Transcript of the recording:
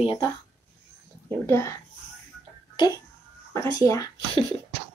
Ya toh. Ya udah. Oke, makasih ya.